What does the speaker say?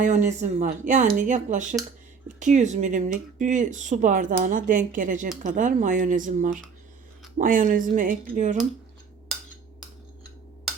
Mayonezim var. Yani yaklaşık 200 milimlik bir su bardağına denk gelecek kadar mayonezim var. Mayonezimi ekliyorum.